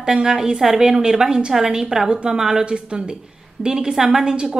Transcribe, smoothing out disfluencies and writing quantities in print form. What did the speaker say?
వ్యాప్తంగా ఈ సర్వేను నిర్వహించాలని ప్రభుత్వం ఆలోచిస్తుంది. దీనికి సంబంధించి.